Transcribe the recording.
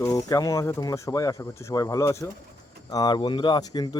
তো কেমন আছো তোমরা সবাই? আশা করছি সবাই ভালো আছো। আর বন্ধুরা, আজ কিন্তু